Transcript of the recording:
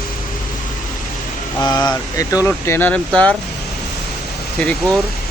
আর এটা হলো 10 RM তার, 3 কোর।